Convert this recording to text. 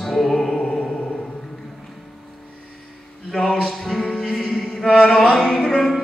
Sorg. La oss tilgi hverandre.